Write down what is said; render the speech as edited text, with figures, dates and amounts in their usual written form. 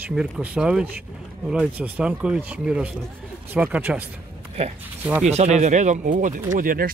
Mirko Savić, Vladica Stanković, Miroslav. Svaka čast. Svaka I sad ide redom, uvod je nešto.